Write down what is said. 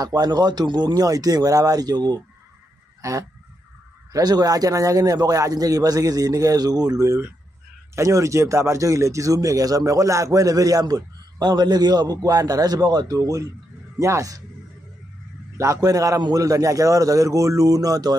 Lakwani kotun kong'yoiten kora Barchok. Rahisi koyachen any akine bokoyachen chekibo sikisinik en sukul wewe. Kianyoru cheptab Barchok kiletyi sumek en somet ko lakwet ne very humble. Mongen kole kiyobu kwanda rahisi bokotuk orit. Nyasi. Lakwet nekaran muguleldo nia kiakore toker kolu noton.